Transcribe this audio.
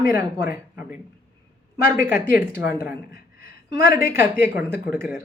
சாமியாராக போகிறேன் அப்படின்னு. மறுபடியும் கத்தி எடுத்துகிட்டு வான்றாங்க. மறுபடியும் கத்தியை கொண்டு வந்து கொடுக்குறாரு.